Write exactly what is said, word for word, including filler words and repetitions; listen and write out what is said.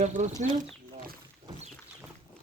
Я просив?